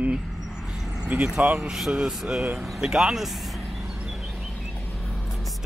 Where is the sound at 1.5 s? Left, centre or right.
Centre.